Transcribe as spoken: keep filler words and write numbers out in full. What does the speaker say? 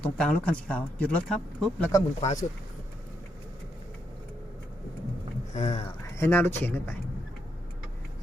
ตรงกลางรถคันสีขาวหยุดรถครับปุ๊บแล้วก็หมุนขวาสุด อ่าให้หน้ารถเฉียงขึ้นไป